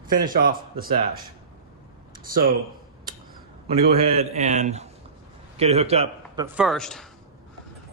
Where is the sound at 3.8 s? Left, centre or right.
Right.